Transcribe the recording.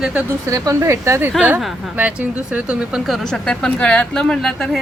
तर दुसरे पण भेटतात इथं. हा, हा. मॅचिंग दुसरे तुम्ही पण करू शकता, पण गळ्यातलं म्हणलं तर हे.